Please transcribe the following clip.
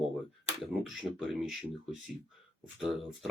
Для внутрішньо переміщених осіб.